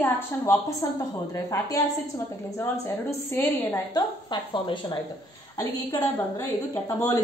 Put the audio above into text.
Reaction ವಾಪಸ್ ಅಂತ ಹೋದರೆ ಫ್ಯಾಟಿ ಆಸಿಡ್ಸ್ ಮತ್ತು ಗ್ಲಿಸರಾಲ್ಸ್ ಎರಡು ಸೇರಿ ಏನಾಯಿತು? ಫ್ಯಾಟ್ ಫಾರ್ಮೇಷನ್ ಆಯಿತು. ಅಲ್ಲಿಗೆ ಈ ಕಡೆ ಬಂದರೆ ಇದು ಕೆಟಬಾಲಿಸಮ್.